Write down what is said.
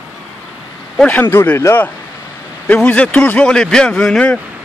والحمد لله. Et vous êtes toujours les bienvenus.